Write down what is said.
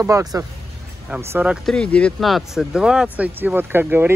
Баксов. Там 43, 19, 20. И вот, как говорится,